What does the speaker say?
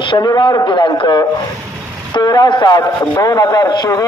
शनिवार दिनांक 13/7/2024.